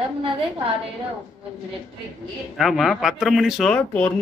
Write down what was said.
கிளம்புனதே காலையில 9 8:30க்கு. ஆமா, 10:30 மணி ஷோ. இப்போ 1.